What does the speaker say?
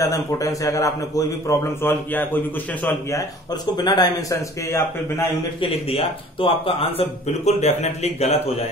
ज्यादा इंपॉर्टेंस है। अगर आपने कोई भी प्रॉब्लम सॉल्व किया है, कोई भी क्वेश्चन सॉल्व किया है और उसको बिना डायमेंशंस के या फिर बिना यूनिट के लिख दिया तो आपका आंसर बिल्कुल डेफिनेटली गलत हो जाएगा।